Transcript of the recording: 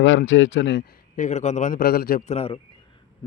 నివారణ చేయొచ్చని ఇక్కడ కొంతమంది ప్రజలు చెప్తున్నారు.